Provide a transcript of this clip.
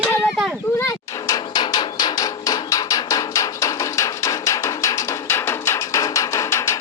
તું.